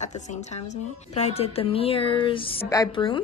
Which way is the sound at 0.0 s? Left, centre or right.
Left.